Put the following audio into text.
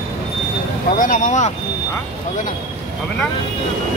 হবে না মামা, হবে না, হবে না।